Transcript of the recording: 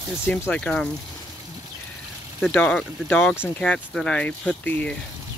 It seems like the dogs and cats that I put the